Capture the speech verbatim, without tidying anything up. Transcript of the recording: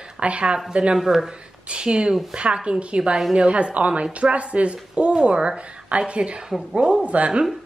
I have the number two packing cube I know has all my dresses, or I could roll them.